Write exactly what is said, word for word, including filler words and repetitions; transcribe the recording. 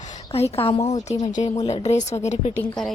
काही कामं होती, म्हणजे मुलं ड्रेस वगैरे फिटिंग करायची.